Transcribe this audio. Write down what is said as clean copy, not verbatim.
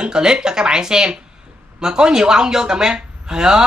Clip cho các bạn xem. Mà có nhiều ông vô comment, trời ơi.